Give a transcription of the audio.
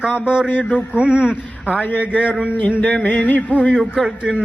കബറിടുക്കും അയകേറും നിന്റെ മേനി പുഴുക്കൾ തിന്നു.